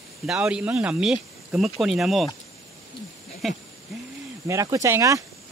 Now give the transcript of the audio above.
Da·o re·ming name gimikko ninamo. Merakku cha·enga.